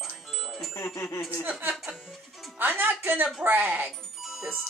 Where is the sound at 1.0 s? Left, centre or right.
Left.